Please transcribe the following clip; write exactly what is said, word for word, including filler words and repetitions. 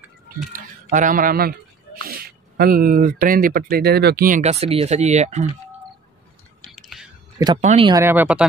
आराम आराम नाल हल ट्रेन दी पटड़ी दे पियो कियां गस गई है सजी है। इत्थां पानी हारिया पिया पता।